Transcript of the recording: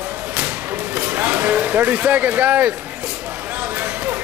30 seconds, guys.